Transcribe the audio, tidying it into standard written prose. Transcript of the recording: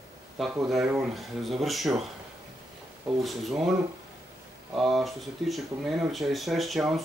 Tako da je on završio ovu sezonu. A što se tiče Komnenovića i Šešća, on